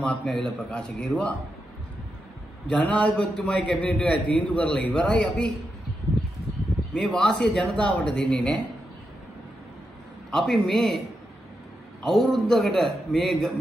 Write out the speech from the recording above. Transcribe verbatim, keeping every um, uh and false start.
මහත්මයා ඇවිල්ලා ප්‍රකාශ කෙරුවා ජනාධිපතිතුමායි කැබිනට් එකයි තීන්දුව කරලා ඉවරයි, අපි මේ වාසිය ජනතාවට දෙන්නේ නෑ. අපි මේ අවුරුද්දකට මේ.